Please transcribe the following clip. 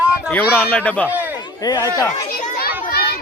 एवढा आणलाय डबा. हे ऐका.